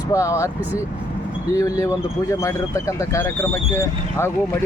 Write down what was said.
ಅರ್ಪಿಸಿ ಇಲ್ಲಿ ಒಂದು ಪೂಜೆ ಮಾಡಿರತಕ್ಕಂಥ ಕಾರ್ಯಕ್ರಮಕ್ಕೆ ಹಾಗೂ ಮಡಿ.